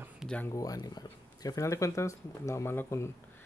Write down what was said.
Django Animal. Que al final de cuentas, lo malo con